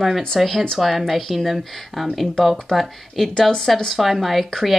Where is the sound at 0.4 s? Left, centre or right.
Centre.